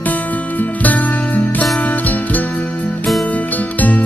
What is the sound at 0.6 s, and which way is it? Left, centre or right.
Music, left.